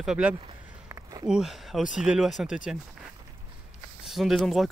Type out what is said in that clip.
Fablab ou à Aussi Vélo à Saint-Étienne. Ce sont des endroits